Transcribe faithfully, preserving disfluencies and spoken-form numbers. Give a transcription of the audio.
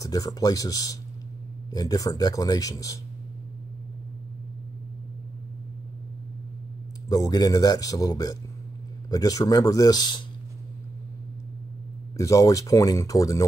To different places and different declinations. But we'll get into that just a little bit. But just remember, this is always pointing toward the north.